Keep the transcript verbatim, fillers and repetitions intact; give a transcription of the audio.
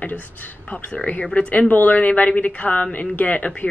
I just popped it right here, but it's in Boulder, and they invited me to come and get a